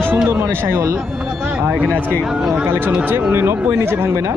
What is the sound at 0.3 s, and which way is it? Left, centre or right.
Speech, right.